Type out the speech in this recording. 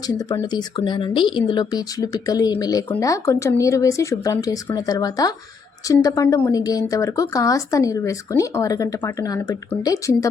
చింతపండు తీసుకున్నానండి. ఇందులో పీచులు పిక్కలు ఏమీ లేకుండా కొంచెం నీరు వేసి శుభ్రం చేసుకున్న తర్వాత చింతపండు మునిగేంత వరకు కాస్త నీరు వేసుకుని అరగంట పాటు నానబెట్టుకుంటే.